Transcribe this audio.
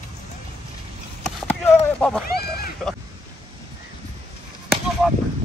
बाबा।